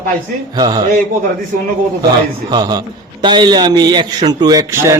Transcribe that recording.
পাইছি। হ্যাঁ। এই কবুতর দিছি, অন্য কবুতর ধরাই দিছি। হ্যাঁ, তাইলে আমি action to action.